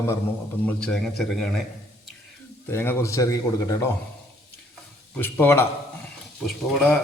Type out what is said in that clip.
പറഞ്ഞു. അപ്പം നമ്മൾ തേങ്ങ ചിരങ്ങാണേ. തേങ്ങ കുറച്ച് ചിരകി കൊടുക്കട്ടെ കേട്ടോ. പുഷ്പവട.